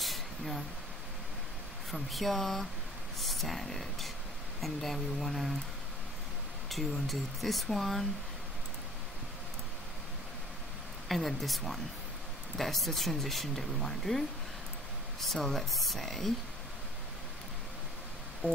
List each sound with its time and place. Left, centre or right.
0.0 s vehicle: centre
1.9 s speech: centre
6.7 s speech: centre
11.1 s speech: centre
18.4 s music: right